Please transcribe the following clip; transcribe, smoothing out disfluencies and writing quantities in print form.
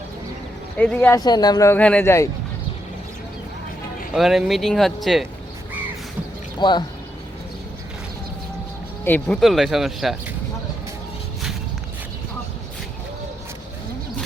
এদিকে আসেন, আমরা ওখানে যাই, ওখানে মিটিং হচ্ছে। এই ভূতল সমস্যা।